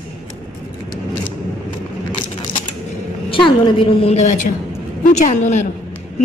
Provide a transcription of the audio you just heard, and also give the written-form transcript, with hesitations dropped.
چند دونه بیرون مونده بچه؟ اون چند دونه رو.